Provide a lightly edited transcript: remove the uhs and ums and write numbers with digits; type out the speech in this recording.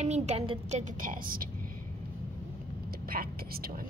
I mean, done the test. The practiced one.